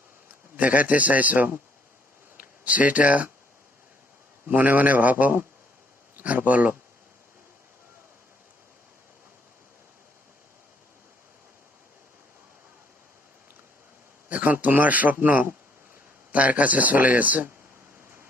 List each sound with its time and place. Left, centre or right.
0.5 s speech: right
4.4 s speech: right
14.3 s a sound: right
15.1 s speech: right